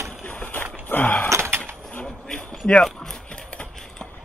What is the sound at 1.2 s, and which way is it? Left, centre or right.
Door, right.